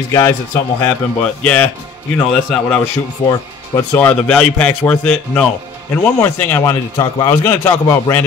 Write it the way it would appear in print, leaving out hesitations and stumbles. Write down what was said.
Guys that something will happen, but yeah, you know, that's not what I was shooting for. But so are the value packs worth it? No. And one more thing I wanted to talk about. I was going to talk about Brandon.